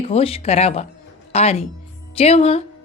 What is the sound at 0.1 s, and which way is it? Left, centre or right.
Speech, centre.